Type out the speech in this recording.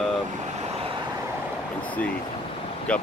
Let's see. Got